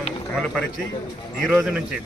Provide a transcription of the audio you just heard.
అమలుపరిచి ఈ రోజు నుంచి.